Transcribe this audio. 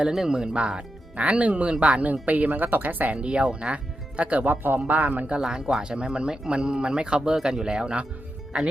อนละ10,000 บาทนะ10,000 บาท 1 ปีมันก็ตกแค่แสนเดียวนะ ถ้าเกิดว่าพร้อมบ้านมันก็ล้านกว่าใช่ไหมมันไม่ cover กันอยู่แล้วเนาะ อันนี้